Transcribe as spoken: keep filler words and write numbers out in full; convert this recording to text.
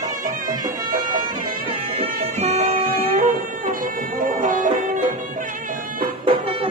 (no speech)